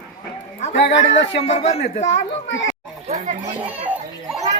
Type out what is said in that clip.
त्या गाडीला 100 भर नेतात.